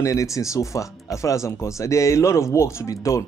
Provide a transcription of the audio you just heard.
Anything so far, as far as I'm concerned. There are a lot of work to be done.